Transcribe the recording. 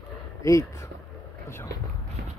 8.